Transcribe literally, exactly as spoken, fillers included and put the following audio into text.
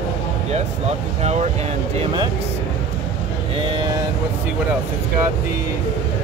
Yes, Lofty Power and D M X. And let's see what else. It's got the